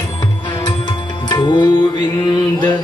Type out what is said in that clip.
Govinda.